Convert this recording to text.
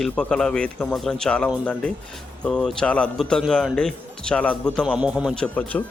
శిల్పకళా వేదిక మాత్రం చాలా ఉందండి. సో చాలా అద్భుతంగా అండి, చాలా అద్భుతం, అమోఘం అని చెప్పొచ్చు.